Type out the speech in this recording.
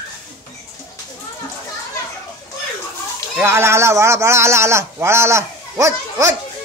हे आला आला वाळा बाळा आला आला वाळा आला. What what.